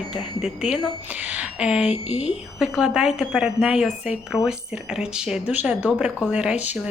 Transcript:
Дитину і викладайте перед нею цей простір речей. Дуже добре, коли речі